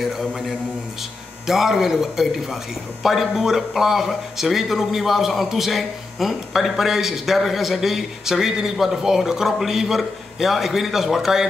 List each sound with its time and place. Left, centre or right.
1.5 s a man's voice: centre